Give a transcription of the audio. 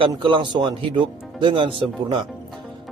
Kelangsungan hidup dengan sempurna.